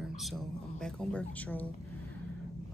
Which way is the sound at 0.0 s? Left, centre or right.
Centre.